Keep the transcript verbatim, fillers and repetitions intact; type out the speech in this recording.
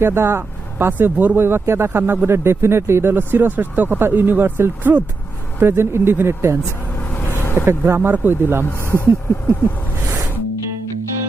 কেদা পাশে ভরবই বা কেদা খান্না করে ডেফিনেটলি। এটা হলো চিরশ্রেষ্ঠ কথা, universal truth, present indefinite tense. একটা গ্রামার কই দিলাম।